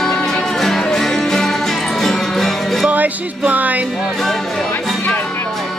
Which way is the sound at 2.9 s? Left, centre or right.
Right.